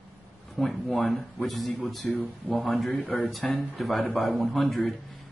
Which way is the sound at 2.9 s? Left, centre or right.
Left.